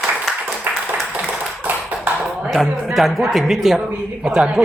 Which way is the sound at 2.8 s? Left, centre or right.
Centre.